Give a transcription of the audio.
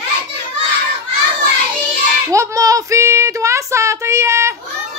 وبمفيد وسطية.